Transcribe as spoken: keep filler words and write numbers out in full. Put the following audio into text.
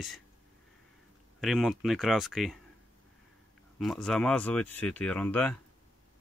Ремонтной краской замазывать, все это ерунда.